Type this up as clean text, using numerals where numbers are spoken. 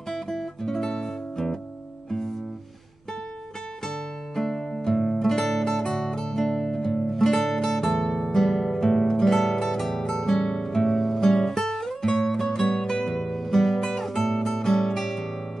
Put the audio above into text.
(no speech)